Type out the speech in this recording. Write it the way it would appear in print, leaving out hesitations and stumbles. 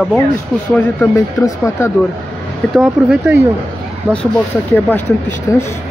Tá bom? Excursões e também transportadora. Então aproveita aí, ó. Nosso box aqui é bastante extenso.